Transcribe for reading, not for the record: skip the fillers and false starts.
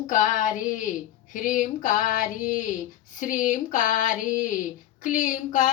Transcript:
కారి హ్రీంకారి శ్రీంకారి క్లీంకారి.